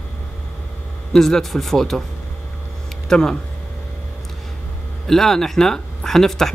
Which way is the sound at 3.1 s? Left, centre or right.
Centre.